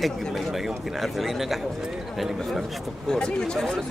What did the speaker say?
أجمل ما يمكن. عارفه ليه نجحوا؟ لاني ما بفهمش في الكورة.